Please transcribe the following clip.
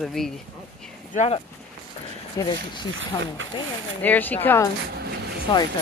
Be Drop it. Get her. She's coming. There she comes. Sorry.